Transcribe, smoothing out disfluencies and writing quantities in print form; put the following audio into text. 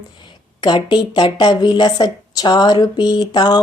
कटितटविलसच्चारुपीताम्बरं।